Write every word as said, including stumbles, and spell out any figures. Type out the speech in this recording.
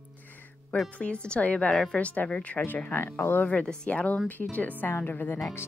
We're pleased to tell you about our first ever treasure hunt all over the Seattle and Puget Sound over the next